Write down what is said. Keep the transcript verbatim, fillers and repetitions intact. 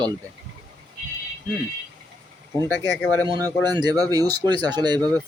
চলবে। হুম, ফোনটাকে একেবারে মনে করেন যেভাবে ইউজ করিস আসলে এইভাবে।